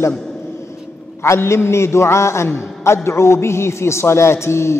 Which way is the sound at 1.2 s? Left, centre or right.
Left.